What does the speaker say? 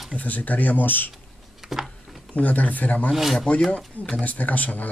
Necesitaríamos una tercera mano de apoyo, que en este caso no